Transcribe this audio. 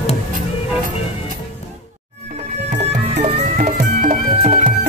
(no speech)